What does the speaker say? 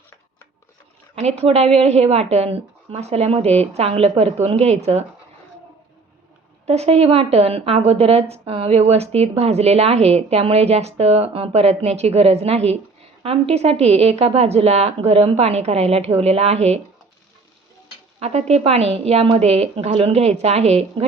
आणि थोडा वेळ हे वाटण मसाल्यामध्ये चांगलं परतून घ्यायचं. तसंही वाटण अगोदरच व्यवस्थित भाजलेलं आहे, त्यामुळे जास्त परतण्याची गरज नाही. आमटीसाठी एका बाजूला गरम पाणी करायला ठेवलेलं आहे. आता ते पाणी यामध्ये घालून घ्यायचं आहे.